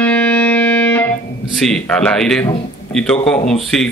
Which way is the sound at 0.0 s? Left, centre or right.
Centre.